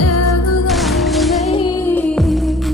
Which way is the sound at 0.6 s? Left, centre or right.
Centre.